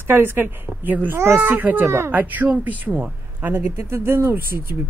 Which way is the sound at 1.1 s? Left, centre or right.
Right.